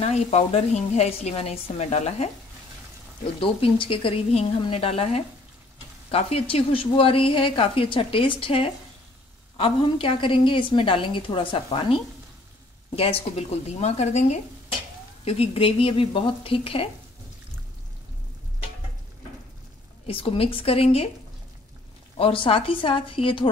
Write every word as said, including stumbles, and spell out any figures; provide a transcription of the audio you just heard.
ये पाउडर हींग है इसलिए मैंने इस समय डाला है। तो दो पिंच के करीब हींग हमने डाला है। काफ़ी अच्छी खुशबू आ रही है, काफ़ी अच्छा टेस्ट है। अब हम क्या करेंगे, इसमें डालेंगे थोड़ा सा पानी। गैस को बिल्कुल धीमा कर देंगे क्योंकि ग्रेवी अभी बहुत थिक है। इसको मिक्स करेंगे और साथ ही साथ ये थोड़ा